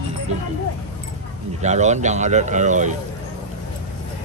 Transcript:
จะร้อนยังอร่อยอร่อย